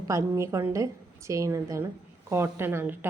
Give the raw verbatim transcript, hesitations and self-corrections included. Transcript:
പഞ്ഞി കൊണ്ട് ചെയ്യുന്നതാണ്, കോട്ടൺ ആണ് കേട്ടോ.